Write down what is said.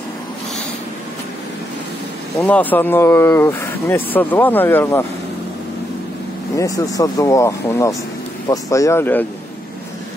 У нас оно месяца два, наверное. Месяца два у нас постояли они.